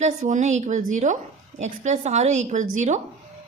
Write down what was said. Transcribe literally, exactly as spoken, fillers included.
Plus ஒன்று equal zero, X plus ஆறு equal zero.